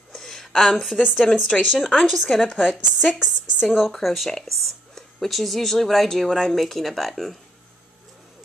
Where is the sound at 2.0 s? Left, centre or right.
Centre.